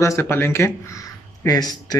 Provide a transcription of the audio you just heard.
De Palenque.